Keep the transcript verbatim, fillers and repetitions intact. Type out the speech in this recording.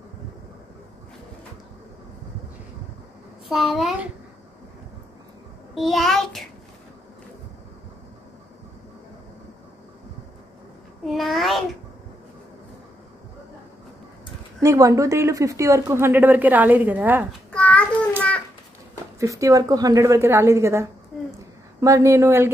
Seven, eight, nine. నీకు one two త్రీలు fifty వరకు hundred వరకే రాలేదు కదా? కాదు నా. ఫిఫ్టీ వరకు హండ్రెడ్ వరకే రాలేదు కదా? మరి నేను ఎల్కే.